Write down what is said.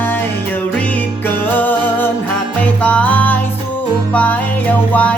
อย่ารีบเกิน หากไม่ตายสู้ไปอย่าไว้